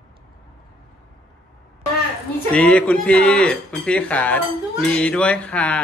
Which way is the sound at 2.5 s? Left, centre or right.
Centre.